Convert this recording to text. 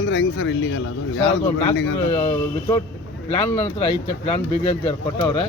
ಅಂದ್ರೆ ಹೆಂಗ್ sir illegal ಅದು? ಯಾರ್ದು ಬ್ರ್ಯಾಂಡಿಂಗ್ ಅಂತ? ವಿತೌಟ್ ಪ್ಲಾನ್ ನನ್ನ ಹತ್ರ ಐತೆ ಪ್ಲಾನ್, BBMP ಅವ್ರು ಕೊಟ್ಟವ್ರೆ.